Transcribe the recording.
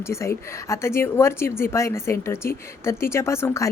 Side. आता जी वरची zip आहे ना सेंटरची, तर तिच्यापासून खाली.